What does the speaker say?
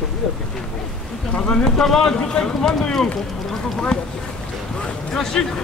Also Hintermann, gib dein Kommando, Jungs.